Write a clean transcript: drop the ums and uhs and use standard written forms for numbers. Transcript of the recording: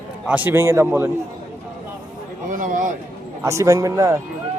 80 ভেঙে দাম বলেন। 80 ভাঙবেন না?